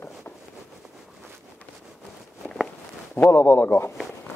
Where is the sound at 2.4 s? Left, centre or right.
Centre.